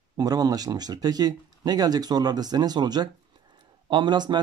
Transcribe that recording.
Umarım anlaşılmıştır. Peki ne gelecek sorularda size ne sorulacak? Ambulans